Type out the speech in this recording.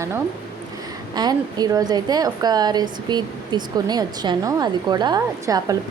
And ఈరోజైతే ఒక recipe తీసుకుని వచ్చాను, అది కూడా చేపల.